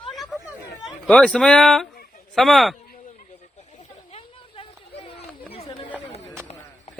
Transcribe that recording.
ওই সুমাইয়া, সামা।